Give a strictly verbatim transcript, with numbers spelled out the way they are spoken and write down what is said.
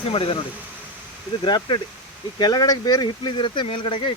ಮಾಡಿದೆ ನೋಡಿ. ಇದು ಗ್ರಾಫ್ಟೆಡ್. ಈ ಕೆಳಗಡೆಗೆ ಬೇರೆ ಹಿಪ್ಲಿದಿರುತ್ತೆ, ಮೇಲ್ಗಡೆಗೆ.